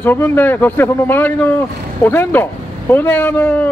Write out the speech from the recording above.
処分台、そしてその周りの汚染土、当然。